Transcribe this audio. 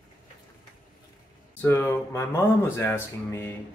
So my mom was asking me